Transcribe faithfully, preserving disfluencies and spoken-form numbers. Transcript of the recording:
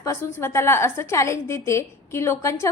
पासून स्वतःला असं चॅलेंज देते की लोकांच्या.